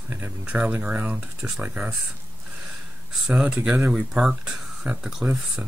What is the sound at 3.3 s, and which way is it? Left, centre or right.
Speech, right.